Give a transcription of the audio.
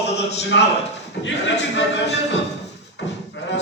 To dotrzymałem. Nigdy ci tego nie. Teraz.